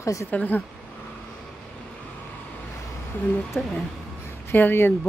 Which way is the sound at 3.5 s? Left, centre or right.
Left.